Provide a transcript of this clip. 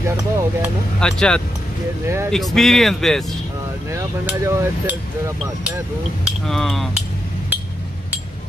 तजर्बा हो गया ना। अच्छा, ये नया एक्सपीरियंस बेस्ड। हाँ, नया बंदा जो इससे जरा भागता है दूर। हाँ।